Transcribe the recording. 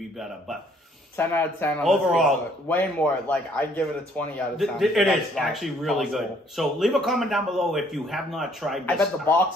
Be better, but 10 out of 10 on overall, way more. Like, I'd give it a 20 out of 10. It is actually really good. So leave a comment down below if you have not tried this. I bet the box.